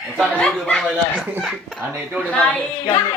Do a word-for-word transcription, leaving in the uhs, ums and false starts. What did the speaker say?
चांगले व्हिडिओ बनवायला आणि तेवढे मला नाही.